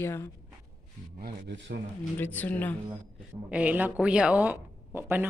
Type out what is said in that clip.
Yeah. Diretso na. Diretso na. Eh, ila kuya oh. Wa pa na.